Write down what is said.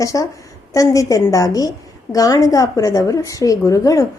ತಂದಿತೆಂದಾಗಿ ಗಾಣಗಾಪುರದವರು ಶ್ರೀ ಗುರುಗಳು.